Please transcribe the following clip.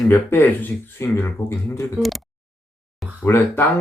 몇 배의 주식 수익률을 보긴 힘들거든요. 원래 땅.